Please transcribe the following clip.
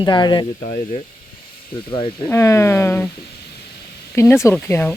താഴെ. താഴെ ഫിൽറ്ററായിട്ട്. പിന്നെ സുറുക്കിയാവും.